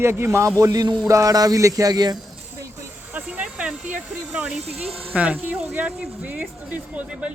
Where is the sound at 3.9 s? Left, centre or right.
Centre.